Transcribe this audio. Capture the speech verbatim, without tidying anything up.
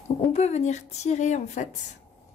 Donc on peut venir tirer en fait.